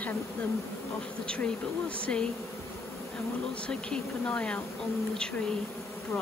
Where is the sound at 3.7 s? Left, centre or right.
Centre.